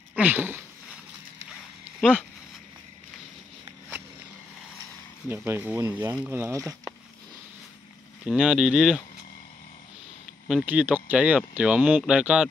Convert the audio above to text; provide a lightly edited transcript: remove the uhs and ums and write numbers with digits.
มา อย่าไปวนยางก็แล้วตา กินหญ้าดีๆ เดียว มันขี้ตกใจครับ แต่ว่ามูกได้กาด